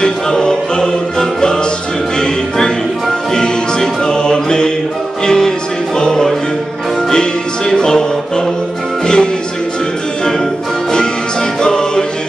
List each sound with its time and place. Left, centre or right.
0.0 s choir: centre
2.1 s music: centre
7.7 s music: centre
9.0 s music: centre
11.6 s music: centre